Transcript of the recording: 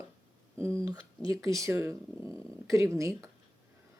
якийсь керівник.